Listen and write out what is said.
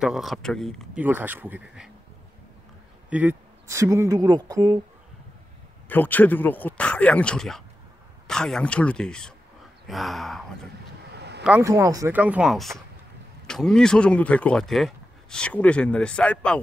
다가 갑자기 이걸 다시 보게 되네. 이게 지붕도 그렇고 벽체도 그렇고 다 양철이야. 다 양철로 되어 있어. 야, 완전 깡통하우스네, 깡통하우스. 정미소 정도 될 것 같아. 시골에서 옛날에 쌀 빠고.